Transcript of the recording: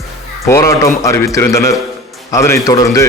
போராட்டம் அறிவித்திருந்தனர். அதனைத் தொடர்ந்து.